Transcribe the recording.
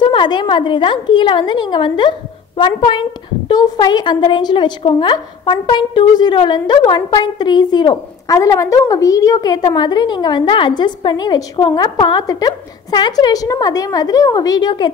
அதே மாதிரி தான் கீழே வந்து நீங்கள் வந்து 1.25 அந்த ரேஞ்சில் வச்சுக்கோங்க. 1.20லேருந்து 1.30 அதில் வந்து உங்கள் வீடியோக்கு ஏற்ற மாதிரி நீங்கள் வந்து அட்ஜஸ்ட் பண்ணி வச்சுக்கோங்க. பார்த்துட்டு சேச்சுரேஷனும் அதே மாதிரி உங்கள் வீடியோக்கு ஏற்ற